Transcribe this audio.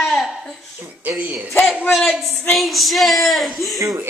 You idiot. Pikmin Extinction! You